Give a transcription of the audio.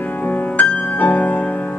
(no speech)